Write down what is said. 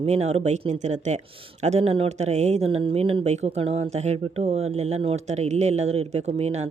ಮೀನಾ ಅವರು ಬೈಕ್ ನಿಂತಿರುತ್ತೆ. ಅದನ್ನು ನೋಡ್ತಾರೆ. ಏ, ಇದು ನನ್ನ ಮೀನನ ಬೈಕು ಕಣೋ ಅಂತ ಹೇಳಿಬಿಟ್ಟು ಅಲ್ಲೆಲ್ಲ ನೋಡ್ತಾರೆ. ಇಲ್ಲೇ ಎಲ್ಲಾದರೂ ಇರಬೇಕು ಮೀನಾ.